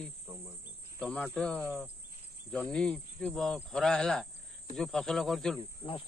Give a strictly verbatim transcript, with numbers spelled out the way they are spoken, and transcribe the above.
Tomato, ଜହ୍ନି। ଯେଉଁ ଖରା ହେଲା, ଯେଉଁ ଫସଲ କରିଥିଲୁ।